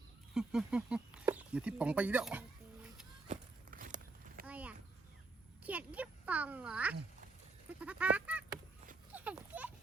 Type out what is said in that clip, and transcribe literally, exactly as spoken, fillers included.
เขียดที่ป่องไปอีกแล้ว อะไรอ่ะ เขียดที่ป่องเหรอ